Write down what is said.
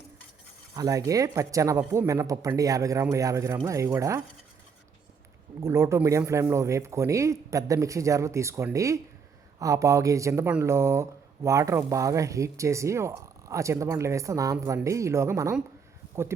అలాగే పచ్చెనపప్పు, మినపప్పు అండి 50 గ్రాములు 50 గ్రాములు, అవి కూడా లో టు మీడియం ఫ్లేమ్లో వేపుకొని పెద్ద మిక్సీ జార్లో తీసుకోండి. ఆ పావు కేజీ చింతపండులో వాటర్ బాగా హీట్ చేసి ఆ చింతపండులో వేస్తే నానుతుందండి. ఈలోగా మనం కొత్తిమీర.